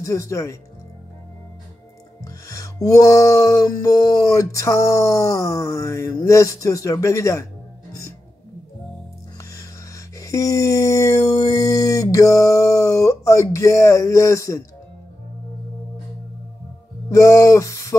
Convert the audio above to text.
To the story. One more time. Listen to the story. Break it down. Here we go again. Listen. The